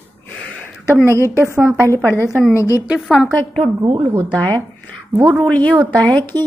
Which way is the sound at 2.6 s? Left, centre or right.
Left.